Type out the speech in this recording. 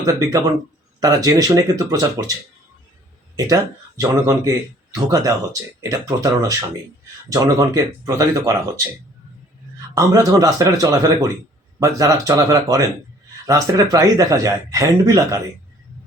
বিজ্ঞাপন তারা জেনে শুনে কিন্তু প্রচার করছে। এটা জনগণকে ধোঁকা দেওয়া হচ্ছে, এটা প্রতারণার শামিল, জনগণকে প্রতারিত করা হচ্ছে। আমরা যখন রাস্তাঘাটে চলাফেরা করি বা যারা চলাফেরা করেন, রাস্তাঘাটে প্রায়ই দেখা যায় হ্যান্ডবিল আকারে।